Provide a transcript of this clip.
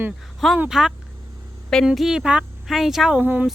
ห้องพัก เป็นที่พักให้เช่าโฮม